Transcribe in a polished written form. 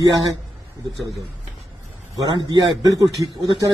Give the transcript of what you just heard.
दिया है, उधर चले जाओ। वारंट दिया है, बिल्कुल ठीक, उधर चले।